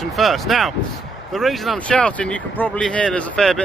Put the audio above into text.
First. Now, the reason I'm shouting, you can probably hear there's a fair bit